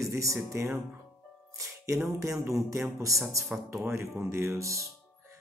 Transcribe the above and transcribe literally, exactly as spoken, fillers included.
Desse tempo e não tendo um tempo satisfatório com Deus.